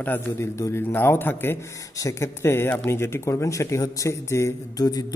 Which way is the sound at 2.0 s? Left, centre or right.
Left.